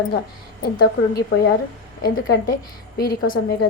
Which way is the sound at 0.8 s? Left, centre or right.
Left.